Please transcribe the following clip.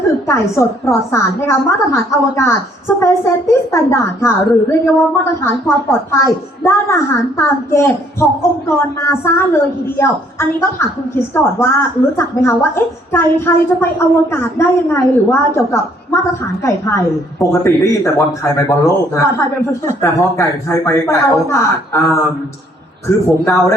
คือไก่สดปลอดสารนะคะมาตรฐานอวกาศ Space Safety Standard ค่ะ หรือเรียกได้ว่ามาตรฐานความปลอดภัย ด้านอาหารตามเกณฑ์ขององค์กรนาซาเลยทีเดียว อันนี้ต้องถามคุณคริสก่อนว่ารู้จักไหมคะว่าเอ๊ะไก่ไทยจะไปอวกาศได้ยังไง หรือว่าเกี่ยวกับมาตรฐานไก่ไทย ปกติได้ยินแต่บอลไทยไปบอลโลกนะ บอลไทยเป็น แต่พอไก่ไทยไปไก่อวกาศคือผมเดาได้